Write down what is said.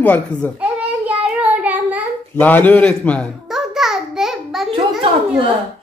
Var kızım. Evet, yarın öğretmen. Lale öğretmen. O da bana Çok tatlı.